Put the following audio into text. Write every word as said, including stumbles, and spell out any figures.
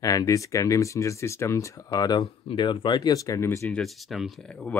And these secondary messenger systems are uh, there are a variety of secondary messenger systems.